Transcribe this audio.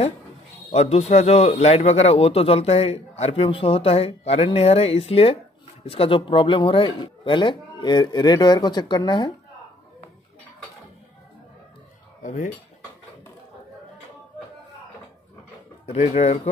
और दूसरा जो लाइट वगैरह वो तो जलता है, आरपीएम शो होता है, करंट नहीं आ रहा है, इसलिए इसका जो प्रॉब्लम हो रहा है। पहले रेड वायर को चेक करना है। अभी रेड वायर को।